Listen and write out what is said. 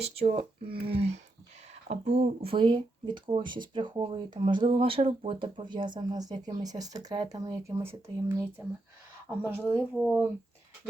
Що або ви від когось щось приховуєте, можливо, ваша робота пов'язана з якимись секретами, якимись таємницями, а можливо, ви